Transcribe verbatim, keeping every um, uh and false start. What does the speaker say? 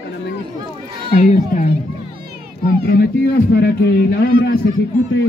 Ahí está. Comprometidos para que la obra se ejecute.